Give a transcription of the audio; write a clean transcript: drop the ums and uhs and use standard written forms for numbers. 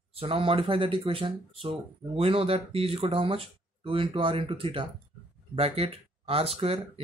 So now modify that equation. So we know that P is equal to how much? 2 into R into theta, bracket R square.